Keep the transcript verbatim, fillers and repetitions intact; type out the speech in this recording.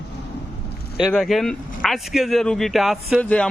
এ দেখেন, আজকে যে রুগীটা আসছে যে।